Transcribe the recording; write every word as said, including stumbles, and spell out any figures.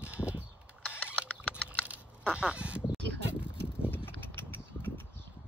Тихо.